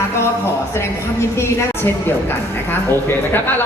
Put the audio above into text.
ก็ขอแสดงความยินดีนะเช่นเดียวกันนะคะ โอเคนะครับอ่ะเรา